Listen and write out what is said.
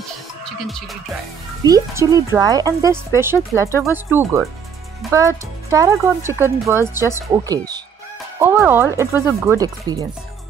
Chicken chili dry. Beef chili dry and their special platter was too good, but tarragon chicken was just okayish. Overall, it was a good experience.